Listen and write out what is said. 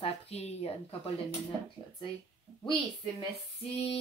Ça a pris une couple de minutes, là, tu sais. Oui, c'est messy.